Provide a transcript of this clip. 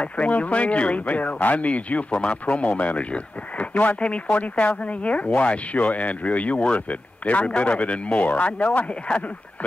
My friend. you Well, thank you. really do. I need you for my promo manager. You want to pay me $40,000 a year? Why, sure, Andrea. You're worth it. Every bit of it and more. I know I am.